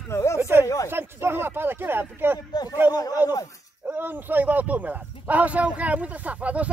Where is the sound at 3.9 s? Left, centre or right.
Right.